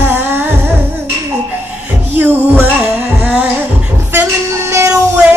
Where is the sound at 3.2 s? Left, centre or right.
Centre.